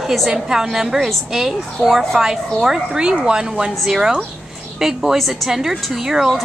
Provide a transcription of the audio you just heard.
His impound number is A4543110. Big boy's a tender 2-year-old.